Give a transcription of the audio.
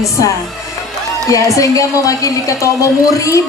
Ya, sehingga mewakili Ketua Umum MURI.